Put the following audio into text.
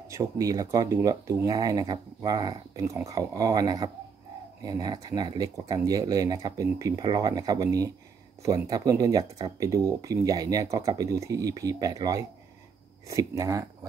โชคดีแล้วก็ดูง่ายนะครับ ว่าเป็นของเขาอ้อนะครับ เนี่ยนะฮะขนาดเล็กกว่ากันเยอะเลยนะครับ เป็นพิมพ์พระรอดนะครับ วันนี้ส่วนถ้าเพื่อนๆอยากกลับไปดูพิมพ์ใหญ่เนี่ยก็กลับไปดูที่ EP 810 นะฮะ